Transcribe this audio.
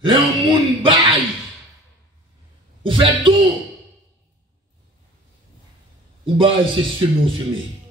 Lè yon moun bay, ou fè don, ou bay, se seme ou seme.